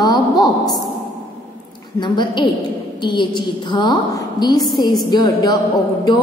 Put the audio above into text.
Box. Number 8, THE the, D says D, D O.